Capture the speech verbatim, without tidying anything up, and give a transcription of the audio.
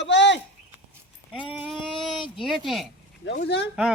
ભાઈ. એ જે છે. જવું છે? હા.